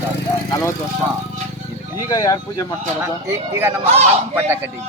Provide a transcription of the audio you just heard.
40 ವರ್ಷ. ಈಗ ಯಾರು ಪೂಜೆ ಮಾಡ್ತಾ ಇರೋದು? ಈಗ ನಮ್ಮ ಮಗನ ಪಟ್ಟ ಕಟ್ಟಿದ್ವಿ.